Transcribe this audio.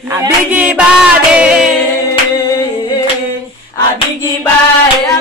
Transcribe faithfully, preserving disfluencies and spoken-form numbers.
A bigi bade. A bigi bade.